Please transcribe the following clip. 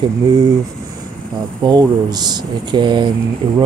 Can move boulders. It can erode.